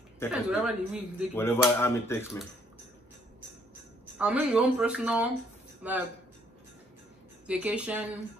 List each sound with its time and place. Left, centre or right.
0.3 s speech: centre
1.3 s speech: centre
4.2 s speech: centre
7.4 s speech: centre